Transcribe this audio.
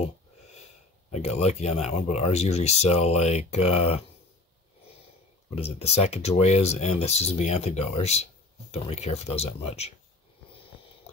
I got lucky on that one, but ours usually sell like, what is it, the Sacagaweas and the Susan B. Anthony dollars. Don't really care for those that much.